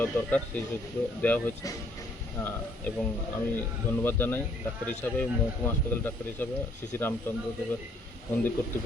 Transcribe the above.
দরকার সেই ওষুধগুলো দেওয়া হয়েছে। এবং আমি ধন্যবাদ জানাই ডাক্তার হিসাবে, মহকুমা হাসপাতাল ডাক্তার হিসাবে শ্রী শ্রী রামচন্দ্র দেবের মন্দির কর্তৃপক্ষ।